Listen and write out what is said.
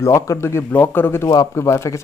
Block कर दोगे। Block करोगे तो वो आपके वाईफाई के